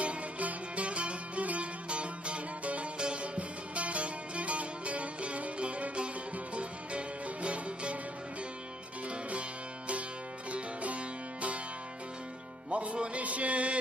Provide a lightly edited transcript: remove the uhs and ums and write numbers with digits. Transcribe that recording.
Mahzuni.